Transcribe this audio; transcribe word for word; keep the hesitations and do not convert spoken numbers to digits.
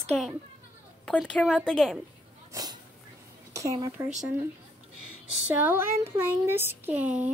Game. Point the camera at the game. Camera person. So I'm playing this game.